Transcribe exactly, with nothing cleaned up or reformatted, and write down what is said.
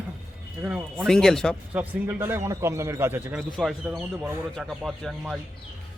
এখানে অনেক কম- সিঙ্গেল সব? সব সিঙ্গেল ডালে অনেক কম দামের গাছ আছে। এখানে দুশো আড়াইশো টাকার মধ্যে বড় বড় চাকা পাত, চ্যাংমাই।